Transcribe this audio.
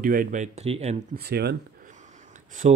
Divide by 3 and 7. So